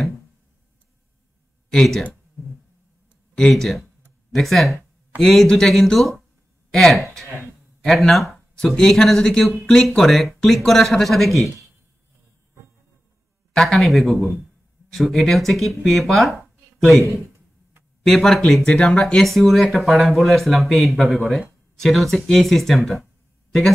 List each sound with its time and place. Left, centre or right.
1.7 s speech: centre
4.3 s speech: centre
13.6 s speech: centre
18.0 s speech: centre
18.6 s speech: centre
19.2 s speech: centre